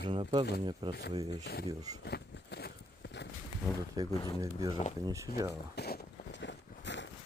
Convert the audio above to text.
Że na pewno nie pracuje, jeśli już. No do tej godziny w biurze by nie siedziała.